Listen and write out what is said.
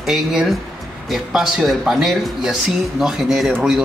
en el espacio del panel y así no genere ruido.